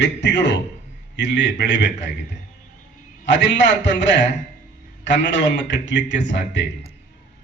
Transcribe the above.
ವ್ಯಕ್ತಿಗಳು ಇಲ್ಲಿ ಬೆಳಿಬೇಕಾಗಿದೆ. ಅದಿಲ್ಲ ಅಂತಂದ್ರೆ ಕನ್ನಡವನ್ನು ಕಟ್ಟಲಿಕ್ಕೆ ಸಾಧ್ಯ ಇಲ್ಲ.